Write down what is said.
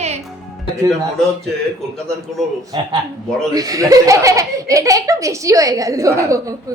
এটা মনে হচ্ছে কলকাতার কোনো বড় রেস্টুরেন্ট। এটা একটু বেশি হয়ে গেল।